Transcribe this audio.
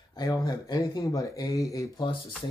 I don't have anything but A, A plus, the same.